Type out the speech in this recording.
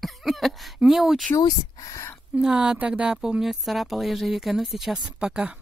Не учусь. Тогда, помню, царапала ежевикой, но сейчас пока.